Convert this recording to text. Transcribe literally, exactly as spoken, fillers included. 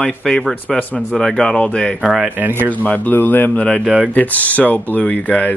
My favorite specimens that I got all day. All right, and here's my blue limb that I dug. It's so blue, you guys.